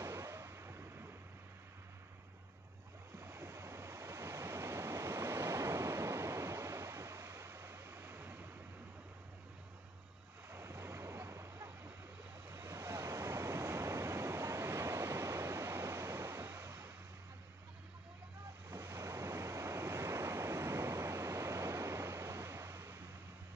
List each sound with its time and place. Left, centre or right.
0.0 s vehicle: right
3.2 s waves: right
10.5 s waves: right
18.7 s waves: right